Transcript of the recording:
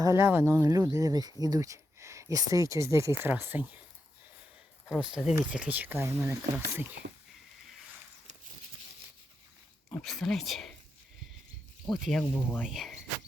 Галявина, вон люди, диви, йдуть. І стоїть ось дикий красень. Просто дивіться, який чекає мене красень. Представляєте? От як буває.